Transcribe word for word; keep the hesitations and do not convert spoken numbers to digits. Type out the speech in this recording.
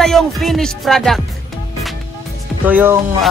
Yung finished product. Ito yung